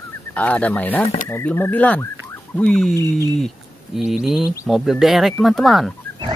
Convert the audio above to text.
Ada mainan mobil-mobilan. Wih, ini mobil derek teman-teman.